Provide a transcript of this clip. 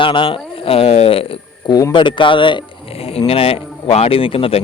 ആണ് കൂമ്പെടുക്കാതെ ഇങ്ങനെ വാടി നിൽക്കുന്ന തെങ്ങ്.